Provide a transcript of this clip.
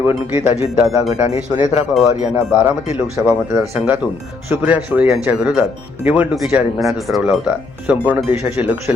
निवडणुकीत अजितदादा गटाने सुनेत्रा पवार यांना बारामती लोकसभा मतदारसंघातून सुप्रिया सुळे यांच्या विरोधात निवडणुकीच्या रिंगणात उतरवला होता. संपूर्ण देशाचे लक्ष.